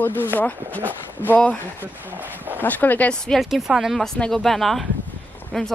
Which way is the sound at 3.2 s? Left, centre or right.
Centre.